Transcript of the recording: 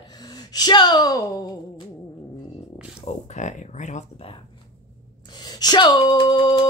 Show. Okay, right off the bat. Show.